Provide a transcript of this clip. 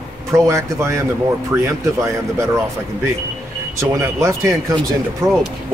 Proactive I am, the more preemptive I am, the better off I can be. So when that left hand comes into probe,